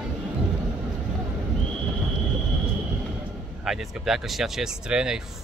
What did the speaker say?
Haideți că pleacă și acest tren, e.